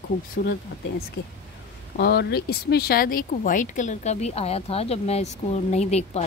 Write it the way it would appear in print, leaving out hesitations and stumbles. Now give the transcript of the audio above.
खूबसूरत आते हैं इसके। और इसमें शायद एक वाइट कलर का भी आया था जब मैं इसको नहीं देख पा।